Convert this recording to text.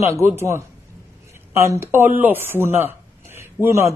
Una go do am. And all of una wey una.